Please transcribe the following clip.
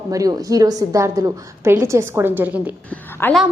మరియు హీరో సిద్ధార్థులు పెళ్లి చేసుకోవడం జరిగింది. అలా.